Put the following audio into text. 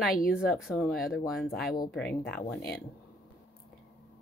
I use up some of my other ones, I will bring that one in.